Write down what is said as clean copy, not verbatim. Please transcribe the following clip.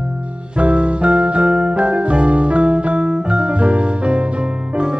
(no speech)